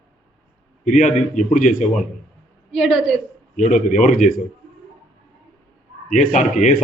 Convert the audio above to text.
ఫిర్యాదు ఎప్పుడు చేసావు అంటున్నా? 7వ తేదీ. 7వ తేదీ ఎవరికి చేసావు? ఏ సార్కి? ఏ?